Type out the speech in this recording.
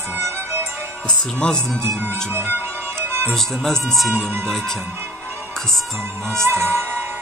Isırmazdım dilimin ucunu, özlemezdim seni yanımdayken, kıskanmazdım.